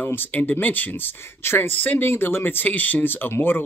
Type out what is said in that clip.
And dimensions, transcending the limitations of mortal